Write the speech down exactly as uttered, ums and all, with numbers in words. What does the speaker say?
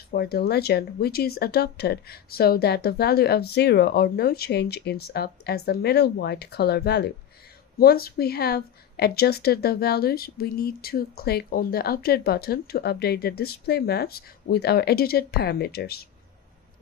For the legend, which is adopted so that the value of zero or no change ends up as the middle white color value. Once we have adjusted the values, we need to click on the update button to update the display maps with our edited parameters.